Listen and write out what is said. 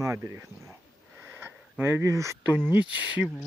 Набережную. Но я вижу, что ничего.